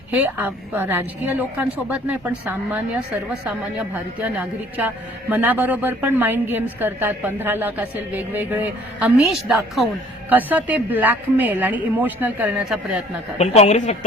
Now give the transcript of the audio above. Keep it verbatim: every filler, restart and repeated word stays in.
हे आप- राजकीय लोकांसोबत नाही, पण सामान्य, सर्वसामान्य भारतीय नागरिकच्या मनाबरोबर पण माइंड गेम्स करतात. पंधरा लाख असेल, वेगवेगळे अमिष दाखवून कसं ते ब्लॅकमेल आणि इमोशनल करण्याचा प्रयत्न करतात. पण काँग्रेस रक्त.